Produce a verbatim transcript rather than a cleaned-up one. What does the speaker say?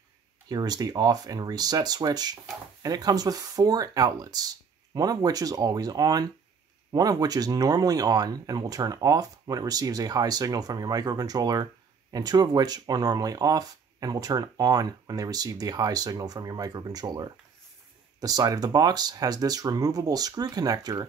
Here is the off and reset switch, and it comes with four outlets, one of which is always on, one of which is normally on and will turn off when it receives a high signal from your microcontroller, and two of which are normally off and will turn on when they receive the high signal from your microcontroller. The side of the box has this removable screw connector.